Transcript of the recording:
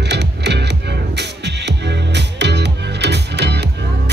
(no speech)